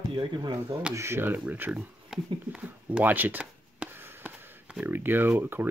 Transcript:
I can pronounce all these. Shut it, Richard. Watch it. Here we go.